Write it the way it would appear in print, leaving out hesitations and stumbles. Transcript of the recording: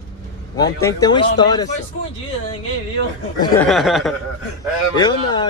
O homem tem que ter uma história, Foi escondida, ninguém viu. Eu não.